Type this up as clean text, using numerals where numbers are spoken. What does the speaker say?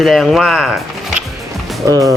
สดงว่า